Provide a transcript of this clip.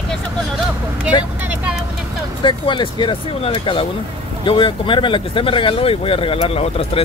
Queso con loroco. ¿Quiere una de cada una entonces? De cuales quiera, sí, una de cada una. Yo voy a comerme la que usted me regaló y voy a regalar las otras tres.